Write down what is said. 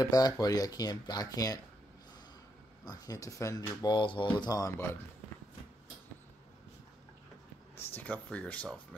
It back, buddy. I can't defend your balls all the time, bud. Stick up for yourself, man.